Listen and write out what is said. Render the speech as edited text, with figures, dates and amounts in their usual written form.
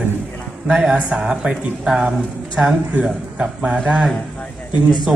ได้อาสาไปติดตามช้างเผือกกลับมาได้ จึงทรง